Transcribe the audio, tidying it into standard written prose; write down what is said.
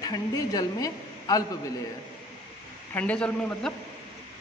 ठंडे जल में अल्प विलेय। ठंडे जल में मतलब